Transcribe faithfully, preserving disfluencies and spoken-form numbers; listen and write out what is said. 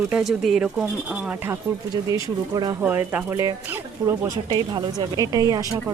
ওটা যদি এরকম ঠাকুর পুজো দিয়ে শুরু করা হয়, তাহলে পুরো বছরটাই ভালো যাবে, এটাই আশা করা।